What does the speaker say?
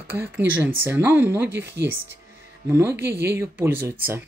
Такая книженция. Она у многих есть. Многие ею пользуются.